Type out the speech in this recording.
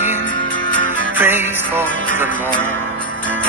Praise for the morning.